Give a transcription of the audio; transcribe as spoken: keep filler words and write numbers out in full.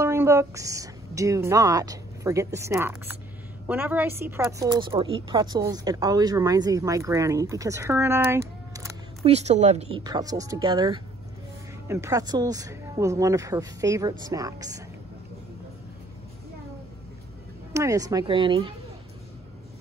Coloring books. Do not forget the snacks. Whenever I see pretzels or eat pretzels, it always reminds me of my granny, because her and I, we used to love to eat pretzels together, and pretzels was one of her favorite snacks. I miss my granny.